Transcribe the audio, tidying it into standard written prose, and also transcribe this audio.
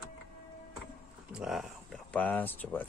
Nah, udah pas, coba.